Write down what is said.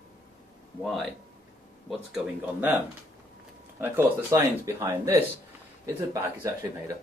Why? What's going on there? And of course the science behind this is the bag is actually made up